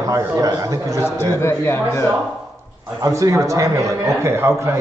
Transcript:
Higher, yeah, I think you're just dead. Do that, yeah, I'm dead. I'm sitting here with Tammy, I'm like, okay, how can I